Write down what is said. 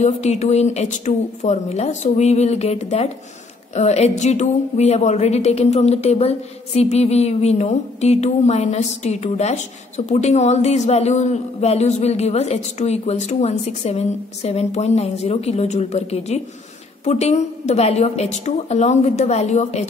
Of T2 in H2 formula. So we will get that Hg2 we have already taken from the table, CPV we know, T2 minus T2 dash. So putting all these values will give us H2 equals to 1677.90 kilojoule per kg. Putting the value of H2 along with the value of